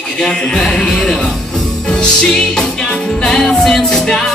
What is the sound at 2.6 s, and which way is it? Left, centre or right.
Music, centre.